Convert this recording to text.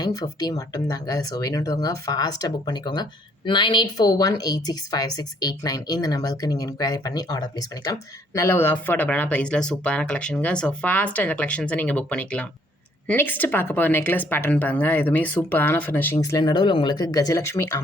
950 மட்டும்தாங்க. ஸோ வேணுன்றவங்க ஃபாஸ்ட்டாக புக் பண்ணிக்கோங்க. 9841865689 இந்த நம்பருக்கு நீங்கள் என்கொயரி பண்ணி ஆர்டர் ப்ளேஸ் பண்ணிக்கலாம். நல்ல ஒரு அஃபோர்டபுளான ப்ரைஸில் சூப்பரான கலெக்ஷனுங்க. ஸோ ஃபாஸ்ட்டாக இந்த கலெக்ஷன்ஸை நீங்கள் புக் பண்ணிக்கலாம். நெக்ஸ்ட் பார்க்க போகிற நெக்லஸ் பேட்டர்ன் பாருங்க. இதுவுமே சூப்பரான ஃபினிஷிங்ஸில் நடுவில் உங்களுக்கு கஜலட்சுமி.